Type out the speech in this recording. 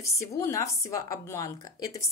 Всего-навсего обманка. Это